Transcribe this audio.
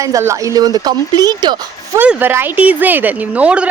ಅಲ್ಲ, ಇಲ್ಲಿ ಒಂದು ಕಂಪ್ಲೀಟ್ ಫುಲ್ ವೆರೈಟೀಸೇ ಇದೆ. ನೀವು ನೋಡಿದ್ರೆ.